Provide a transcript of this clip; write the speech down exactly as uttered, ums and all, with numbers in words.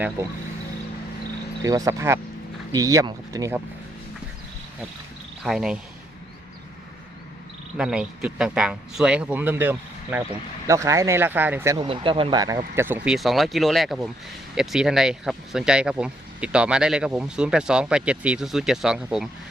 นะครับผม ถือว่าสภาพดีเยี่ยมครับตัวนี้ครับ ครับ ภายใน ด้านในจุดต่างๆ สวยครับผมเดิมๆนะครับผมเราขายในราคา หนึ่งแสนหกหมื่นเก้าพัน บาทนะครับจะส่งฟรี สองร้อย กิโลแรกครับผม FC ท่านใดครับสนใจครับผมติดต่อมาได้เลยครับผม ศูนย์ แปด สอง แปด เจ็ด สี่ ศูนย์ ศูนย์ เจ็ด สอง ครับผม